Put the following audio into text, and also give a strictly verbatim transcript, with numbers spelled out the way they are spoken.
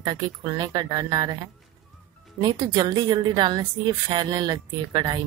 ताकि खुलने का डर ना रहे, नहीं तो जल्दी जल्दी डालने से ये फैलने लगती है कढ़ाई।